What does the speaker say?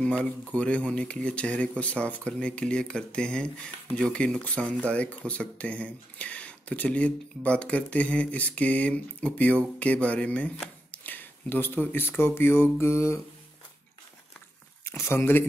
इस्तेमाल गोरे होने के लिए, चेहरे को साफ़ करने के लिए करते हैं, जो कि नुकसानदायक हो सकते हैं। तो चलिए बात करते हैं इसके उपयोग के बारे में। दोस्तों, इसका उपयोग फंगल।